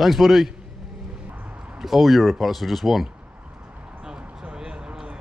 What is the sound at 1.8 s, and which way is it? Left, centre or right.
Speech, centre.